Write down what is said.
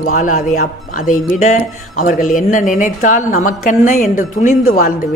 வாழாதே. அதை விட அவர்கள் என்ன நினைத்தால் நமக்கென்ன என்று துணிந்து வாழ்ந்து.